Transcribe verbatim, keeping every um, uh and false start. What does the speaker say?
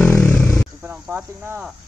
இப்போ நம்ம பார்த்தீங்கன்னா.